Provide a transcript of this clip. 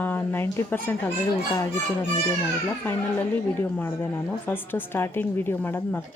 90% already ಊಟ ಆಗಿತ್ತು, ನಾನು ವೀಡಿಯೋ ಮಾಡಿಲ್ಲ. ಫೈನಲಲ್ಲಿ ವೀಡಿಯೋ ಮಾಡಿದೆ ನಾನು. First starting video ಮಾಡೋದು ಮರ್ತು.